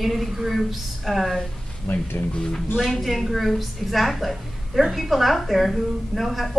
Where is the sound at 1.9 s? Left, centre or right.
Left.